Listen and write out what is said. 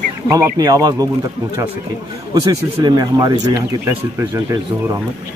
हम अपनी आवाज़ लोगों तक पहुंचा सकें। उसी सिलसिले में हमारे जो यहाँ के तहसील प्रेसिडेंट है ज़हूर अहमद।